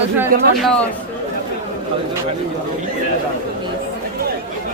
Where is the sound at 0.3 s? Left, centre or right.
Right.